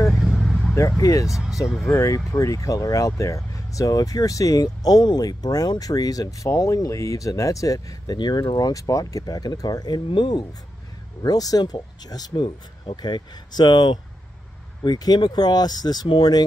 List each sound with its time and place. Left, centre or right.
0.2 s vehicle: centre
0.7 s speech: left
1.3 s speech: centre
1.9 s speech: left
8.2 s speech: left
14.8 s speech: left